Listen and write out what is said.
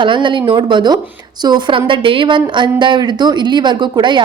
ಚಾನಲ್ನಲ್ಲಿ ನೋಡ್ಬೋದು. So from the day one ಅಂದ ಹಿಡಿದು ಇಲ್ಲಿವರೆಗೂ ಕೂಡ.